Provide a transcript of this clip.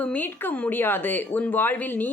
மீட்க முடியாது. உன் வாழ்வில் நீ.